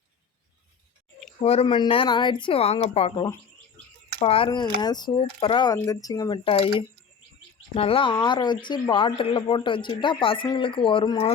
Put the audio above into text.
ஒரு மணி நேரம் ஆயிடுச்சு, வாங்க பார்க்கலாம். பாருங்கங்க, சூப்பராக வந்துடுச்சுங்க மிட்டாய். நல்லா ஆற வச்சு பாட்டிலில் போட்டு வச்சுக்கிட்டா பசங்களுக்கு ஒரு மாதம்.